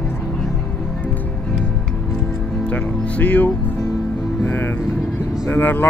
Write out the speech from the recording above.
Chalo, see you. And there are